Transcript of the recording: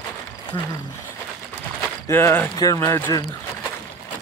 Yeah, I can imagine.